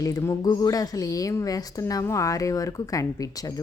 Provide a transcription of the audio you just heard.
ముగ్గు కూడా అసలు ఏం వేస్తున్నామో ఆరే వరకు కనిపించదు.